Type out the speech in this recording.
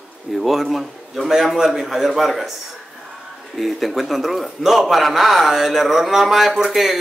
¿Y vos, hermano? Yo me llamo Delvin Javier Vargas. ¿Y te encuentran droga? No, para nada. El error nada más es porque